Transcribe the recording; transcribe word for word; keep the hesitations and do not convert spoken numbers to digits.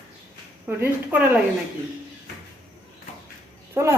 Rest করা লাগে নাকি? চলো।